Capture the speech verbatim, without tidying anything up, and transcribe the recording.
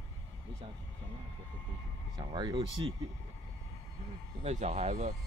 你想想那学会飞行。想玩游戏。现在小孩子。